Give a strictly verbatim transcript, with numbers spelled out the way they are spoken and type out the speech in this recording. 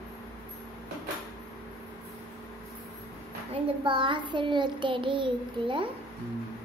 அந்த வாசல்ல தெரியுதுல. ம்.